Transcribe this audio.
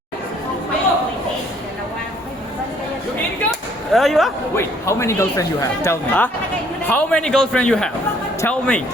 Aywa. Wait, how many girlfriend you have? Tell me. Huh? How many girlfriend you have? Tell me.